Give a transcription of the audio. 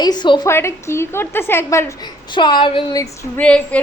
এই সোফা এটা কি করতেছে একবার ট্রাভেল রেপ।